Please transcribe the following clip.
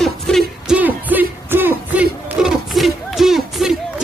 3 2 3 2 3 2 3 2 3.